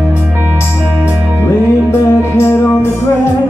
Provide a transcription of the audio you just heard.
Laying back, head on the grass.